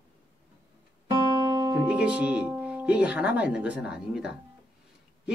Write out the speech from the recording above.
그럼 이것이 여기 하나만 있는 것은 아닙니다.